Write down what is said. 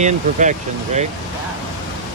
Imperfections, right? Yeah.